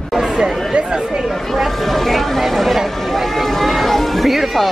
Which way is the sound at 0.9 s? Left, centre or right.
Centre.